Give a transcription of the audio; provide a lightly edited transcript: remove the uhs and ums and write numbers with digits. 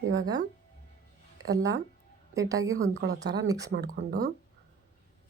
ಇವಾಗ ಎಲ್ಲ ನೀಟಾಗಿ ಹೊಂದ್ಕೊಳ್ಳೋ ಥರ ಮಿಕ್ಸ್ ಮಾಡಿಕೊಂಡು.